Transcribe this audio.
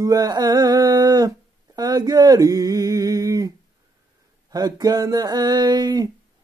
は上がり儚い。